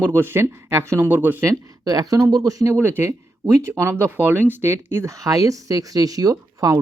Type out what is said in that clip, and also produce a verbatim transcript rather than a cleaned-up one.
Question, একশো নম্বর question. তো একশো নম্বর কোশ্চেনে বলেছে, which one of the following state is highest sex ratio found?